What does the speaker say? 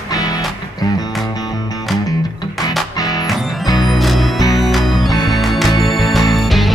(no speech)